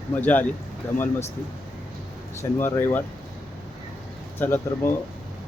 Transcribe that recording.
मजा आली, धमाल मस्ती. शनिवार रविवार. चला तर मग.